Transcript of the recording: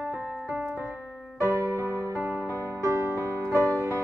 (no speech)